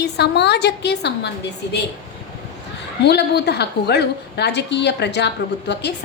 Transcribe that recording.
ಸಮಾಜಕ್ಕೆ ಸಂಬಂಧಿಸಿದೆ. ಮೂಲಭೂತ ಹಕ್ಕುಗಳು ರಾಜಕೀಯ ಪ್ರಜಾಪ್ರಭುತ್ವಕ್ಕೆ.